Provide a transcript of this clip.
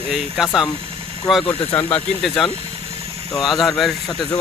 এই কাঁচা আম ক্রয় করতে চান বা কিনতে চান, তো আজহার ভাইয়ের সাথে।